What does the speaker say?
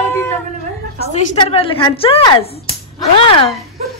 Star पाराले खान्छस्?